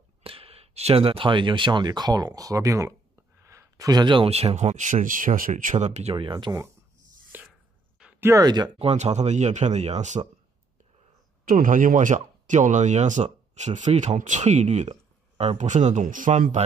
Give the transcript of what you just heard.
现在它已经向里靠拢合并了。出现这种情况是缺水缺的比较严重了。第二一点，观察它的叶片的颜色。正常情况下，吊兰的颜色是非常翠绿的，而不是那种翻白。